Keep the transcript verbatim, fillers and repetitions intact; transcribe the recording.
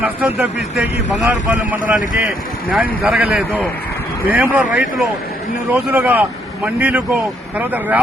నష్టం తప్పిస్తే ఈ బంగారుపాలెం మండలానికి న్యాయం జరగలేదు. మేము రైతులు ఇన్ని రోజులుగా మండీలకు తర్వాత.